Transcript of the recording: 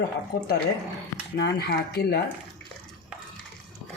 ಹಾಕೋತಾರೆ, ನಾನು ಹಾಕಿಲ್ಲ.